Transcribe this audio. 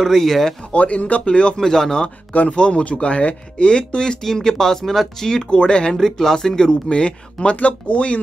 रही है और इनका प्लेऑफ में जाना कंफर्म हो चुका है। एक तो इस टीम के पास में ना चीट कोड है हेनरिक क्लासेन के रूप में, मतलब कोई।